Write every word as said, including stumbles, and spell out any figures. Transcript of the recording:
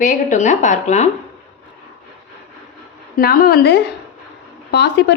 வேகட்டுங்க, பார்க்கலாம். நாம் வந்து பாசிப்பருப்பு.